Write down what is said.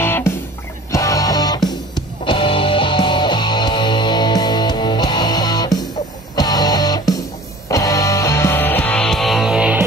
(no speech)